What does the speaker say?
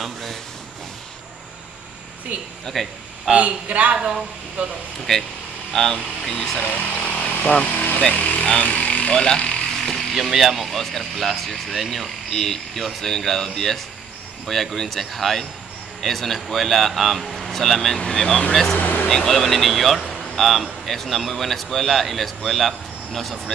Nombre. Sí. Okay. Y grado y todo. Okay. Can you start over? Okay. Hola. Yo me llamo Oscar Palacio Cedeño y yo estoy en grado 10. Voy a Green Tech High. Es una escuela solamente de hombres en Albany, New York. Es una muy buena escuela y la escuela nos ofrece.